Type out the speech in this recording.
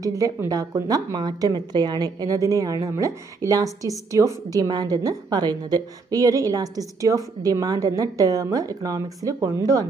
ഉണ്ടാക്കുന്ന മാറ്റം എത്രയാണ് എന്നതിനെയാണ് നമ്മൾ elasticity of demand എന്ന് പറയുന്നത്. ഈ ഒരു elasticity of demand എന്ന ടേം എക്കണോമിക്സിൽ കൊണ്ടുവന്നത്.